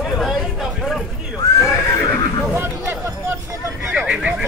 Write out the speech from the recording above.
Powoli niech odpocznie dopiero.